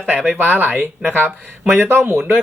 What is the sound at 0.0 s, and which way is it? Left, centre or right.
Speech, right.